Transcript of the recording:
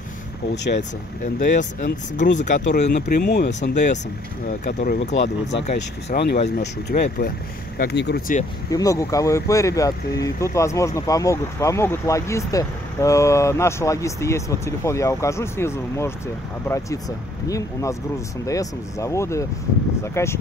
Получается, НДС, грузы, которые напрямую с НДСом, которые выкладывают заказчики, все равно не возьмешь. У тебя ИП, как ни крути. И много у кого ИП, ребят, и тут, возможно, помогут логисты. Наши логисты есть, вот телефон я укажу снизу, вы можете обратиться к ним. У нас грузы с НДСом, с завода, заказчики.